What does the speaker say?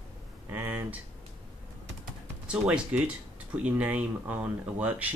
And it's always good to put your name on a worksheet.